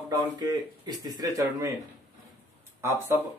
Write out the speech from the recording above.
Lockdown के इस तीसरे चरण में आप सब।